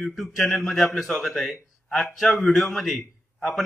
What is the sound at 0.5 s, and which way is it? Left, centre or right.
A man's voice, centre.